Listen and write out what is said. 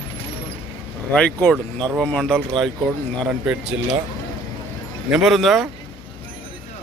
రాయికోడ్, నర్వ మండల్, రాయికోడ్, నారాయణపేట జిల్లా. నెంబర్ ఉందా?